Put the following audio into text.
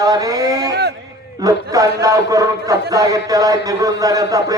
आणि लुक्कांडाव करून कब्जा घेतलेला आहे, निघून जाण्याचा.